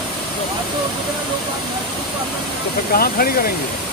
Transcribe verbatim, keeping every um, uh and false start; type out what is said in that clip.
तो फिर कहाँ खड़ी करेंगे?